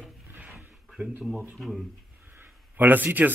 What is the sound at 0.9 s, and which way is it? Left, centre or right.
Speech, centre.